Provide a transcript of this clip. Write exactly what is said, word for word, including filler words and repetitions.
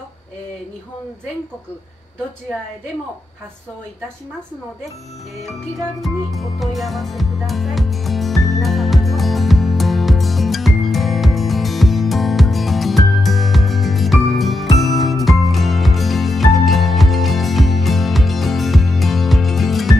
えー、日本全国どちらへでも発送いたしますので、えー、お気軽にお問い合わせください。皆様の。